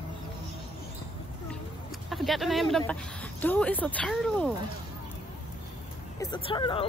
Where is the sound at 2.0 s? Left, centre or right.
Centre.